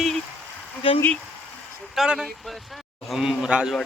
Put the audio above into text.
गंगी. हम राजवाड़े।